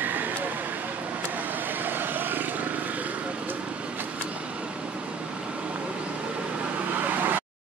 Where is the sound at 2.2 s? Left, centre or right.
Right.